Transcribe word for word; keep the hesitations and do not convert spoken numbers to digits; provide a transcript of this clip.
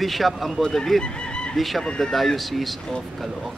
Bishop Ambo David, Bishop of the Diocese of Caloocan.